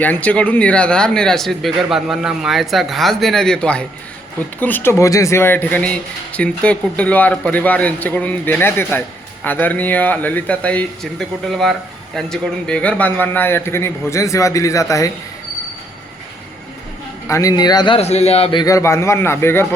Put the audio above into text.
यांच्याकडून निराधार निराश्रित बेघर बांधवांना मायचा घास देण्यात येतो आहे. उत्कृष्ट भोजन सेवा या ठिकाणी चिंतकुटलवार परिवार यांच्याकडून देण्यात येत आहे. आदरणीय ललिताताई चिंतकुटलवार यांच्याकडून बेघर बांधवांना या ठिकाणी भोजन सेवा दिली जात आहे आणि निराधार असलेल्या बेघर बांधवांना बेघर.